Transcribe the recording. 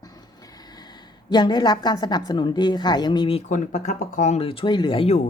ยังได้รับการสนับสนุนดีค่ะ ยังมีคนประคับประคองหรือช่วยเหลืออยู่